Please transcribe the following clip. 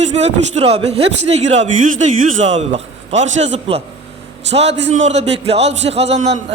Bir öpüştür abi. Hepsine gir abi. %100 abi bak. Karşıya zıpla. Sağ dizinin orada bekle. Az bir şey kazandan.